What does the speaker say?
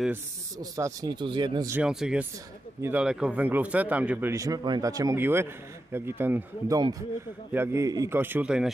Ostatni tu z jednym z żyjących jest niedaleko w Węglówce, tam gdzie byliśmy, pamiętacie mogiły, jak i ten dąb, jak i kościół tutaj na